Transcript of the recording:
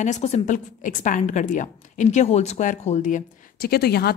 मैंने इसको simple expand कर दिया, इनके होल स्क्वायर खोल दिए, ठीक है। तो यहाँ।